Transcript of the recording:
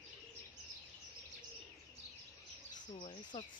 สวยสด